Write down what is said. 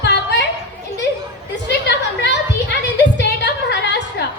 Papad in the district of Amravati and in the state of Maharashtra.